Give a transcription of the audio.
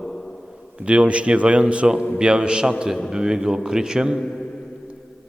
Gdy olśniewająco białe szaty były jego okryciem.